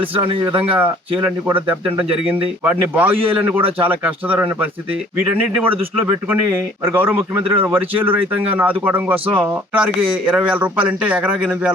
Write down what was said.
కలిసి రాని విధంగా చేలన్నీ కూడా దెబ్బతింటం జరిగింది. వాటిని బాగు చేయాలని కూడా చాలా కష్టతరమైన పరిస్థితి. వీటన్నింటినీ కూడా దృష్టిలో పెట్టుకుని మరి గౌరవ ముఖ్యమంత్రి గారు వరి చేలు రైతాంగాన్ని ఆదుకోవడం కోసం హెక్టార్కి 20,000 రూపాయలు అంటే ఎకరాకి 8,000